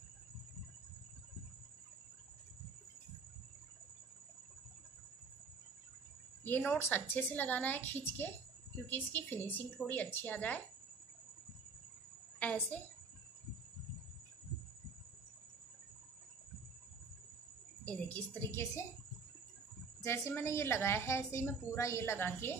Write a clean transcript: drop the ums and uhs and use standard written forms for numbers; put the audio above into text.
ये नोट्स अच्छे से लगाना है खींच के, क्योंकि इसकी फिनिशिंग थोड़ी अच्छी आ जाए। ऐसे ये देखिए इस तरीके से जैसे मैंने ये लगाया है ऐसे ही मैं पूरा ये लगा के।